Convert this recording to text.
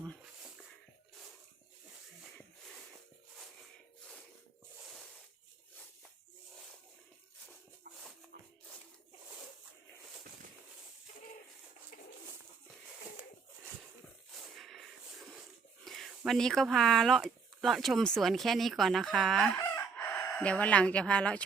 วันนี้ก็พาเลาะชมสวนแค่นี้ก่อนนะคะ เดี๋ยววันหลังจะพาเลาะ